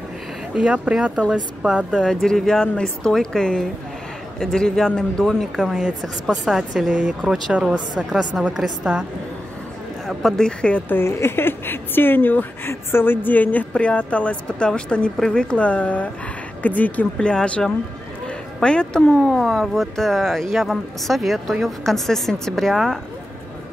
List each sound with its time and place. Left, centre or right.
0.6 s speech: centre
2.0 s speech: centre
8.5 s speech: centre
10.0 s speech: centre
10.9 s a woman's voice: left; by 22.9 s centre